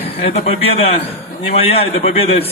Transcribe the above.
Эта победа не моя, это победа.